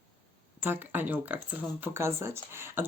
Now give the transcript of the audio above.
Tak, aniołka chcę Wam pokazać. A